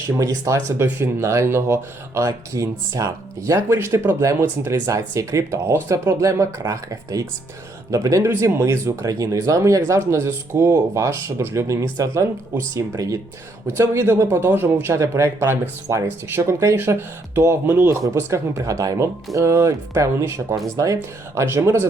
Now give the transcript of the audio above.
Ми дісталися до фінального кінця. Як вирішити проблему централізації крипто? Гостра проблема — крах FTX. Добрий день, друзі, ми з України. І з вами, як завжди, на зв'язку ваш дружелюбний містер Атлант. Усім привіт! У цьому відео ми продовжуємо вивчати проект Primex Finance. Якщо конкретніше, то в минулих випусках ми пригадаємо, впевнений, що кожен знає, адже ми розглядаємо.